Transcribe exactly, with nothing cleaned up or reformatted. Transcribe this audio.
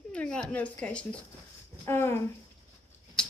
I got notifications. Um.